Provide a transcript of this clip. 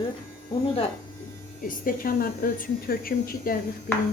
Bunu da stəkanla ölçüm töküm ki, dəqiq bilin.